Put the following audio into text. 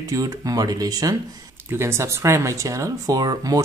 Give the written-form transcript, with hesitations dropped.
Amplitude modulation. You can subscribe my channel for more.